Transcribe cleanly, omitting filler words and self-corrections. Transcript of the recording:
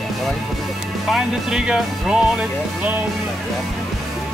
Find the trigger, roll it slowly.